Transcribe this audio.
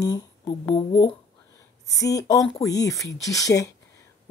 Ní gbogbo owó tí uncle yìí fi jíṣẹ́.